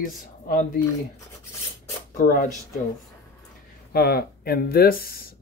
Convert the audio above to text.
On the garage stove. And this